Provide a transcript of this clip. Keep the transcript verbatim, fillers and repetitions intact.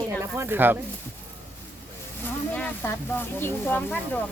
ครับ ตัดบ่ จริงสองพันดอก.